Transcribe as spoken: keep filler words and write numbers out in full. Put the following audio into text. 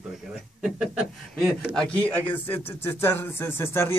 Miren, aquí, aquí se, se está, se, se está riendo.